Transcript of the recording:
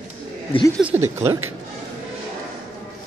Did he just say the clerk?